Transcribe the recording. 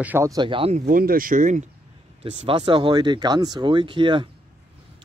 Schaut es euch an, wunderschön. Das Wasser heute ganz ruhig hier.